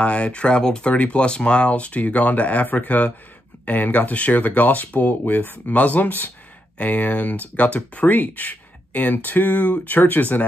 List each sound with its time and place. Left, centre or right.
0.0 s speech: left